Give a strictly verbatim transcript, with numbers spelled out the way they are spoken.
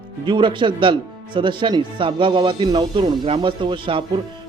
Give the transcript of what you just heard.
जीवरक्षक दल सदस्यांनी सापगाव गावातील नवतरुण ग्रामस्थ व शहापूर.